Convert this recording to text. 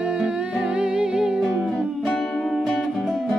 (no speech)